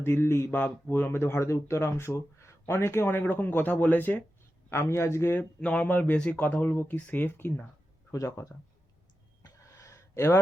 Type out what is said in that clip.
দিল্লি বা আমাদের ভারতের উত্তরাংশ, অনেকে অনেক রকম কথা বলেছে। আমি আজকে নর্মাল বেসিক কথা বলবো কি সেফ কি না, সোজা কথা। এবার।